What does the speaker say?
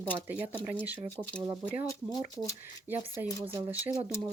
Я там раніше викопувала буряк, моркву, я все його залишила, думала.